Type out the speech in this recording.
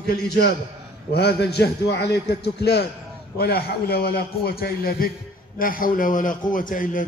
الإجابة، وهذا الجهد وعليك التكلان، ولا حول ولا قوة إلا بك، لا حول ولا قوة إلا.